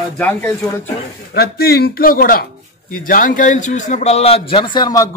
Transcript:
జాంకాయలు చూడొచ్చు. ప్రతి ఇంట్లో కూడా ఈ జాంకాయలు చూసినప్పుడల్లా జనసేన మాకు.